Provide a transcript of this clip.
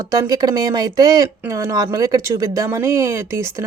మొత్తానికి ఇక్కడ మేమైతే నార్మల్గా ఇక్కడ చూపిద్దామని తీస్తున్నాం.